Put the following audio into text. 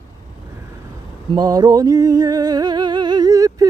마로니에 잎이.